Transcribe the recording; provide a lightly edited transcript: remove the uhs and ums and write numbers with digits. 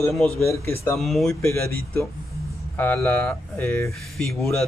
Podemos ver que está muy pegadito a la figura.